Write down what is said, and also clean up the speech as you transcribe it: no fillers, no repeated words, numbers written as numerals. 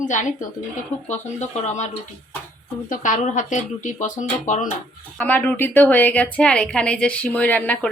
জানি তো তুমি তো খুব পছন্দ করো আমার রুটি, তুমি তো কারুর হাতের রুটি পছন্দ করো না। আমার রুটি তো হয়ে গেছে। আর এখানে যে সিমই রান্না করে।